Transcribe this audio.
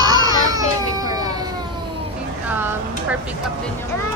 Cafe de Coral. For pick up din yung